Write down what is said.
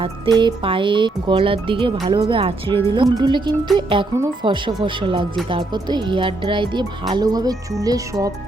হাতে, পায়ে, গলার দিকে ভালোভাবে আঁচড়ে দিল। চুলটুলে কিন্তু এখনো ফর্সা ফর্সা লাগছে। তারপর তো হেয়ার ড্রাই দিয়ে ভালোভাবে চুলে সব।